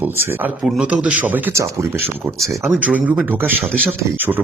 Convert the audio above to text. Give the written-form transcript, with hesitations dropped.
বলছে, আর পূর্ণতা ওদের সবাইকে চা পরিবেশন করছে। আমি ড্রয়িং রুমে ঢোকার সাথে সাথেই ছোট